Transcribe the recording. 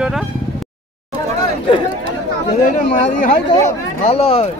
মারি হয় তো ভালো হয়।